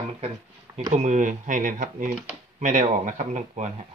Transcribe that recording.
เหมือนกันมีคู่มือให้เลยนะครับ นี่ไม่ได้ออกนะครับไม่ต้องกลัวนะฮะ